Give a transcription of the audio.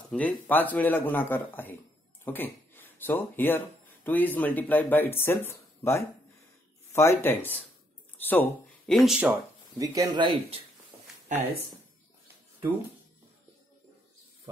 म्हणजे पाच वेळेला गुणाकार आहे. Okay, so here 2 is multiplied by itself by 5 times. So in short, we can write as 2.